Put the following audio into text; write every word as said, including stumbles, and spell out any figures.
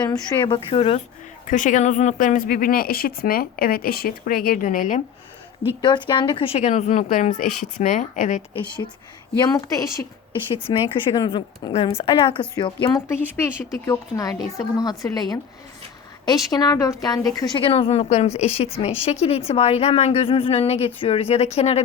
Şuraya bakıyoruz. Köşegen uzunluklarımız birbirine eşit mi? Evet, eşit. Buraya geri dönelim. Dikdörtgende köşegen uzunluklarımız eşit mi? Evet, eşit. Yamukta eşit, eşit mi? Köşegen uzunluklarımız alakası yok. Yamukta hiçbir eşitlik yoktu neredeyse. Bunu hatırlayın. Eşkenar dörtgende köşegen uzunluklarımız eşit mi? Şekil itibariyle hemen gözümüzün önüne getiriyoruz ya da kenara.